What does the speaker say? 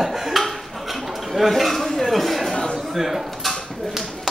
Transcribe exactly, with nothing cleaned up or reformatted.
よし。